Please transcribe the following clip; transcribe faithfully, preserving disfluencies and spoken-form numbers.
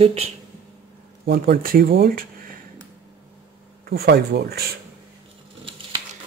It one point three volt to five volts.